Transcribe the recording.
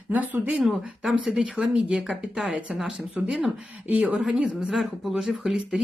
На судину там сидить хламідія, яка питається нашим судином, і організм зверху положив холестерин.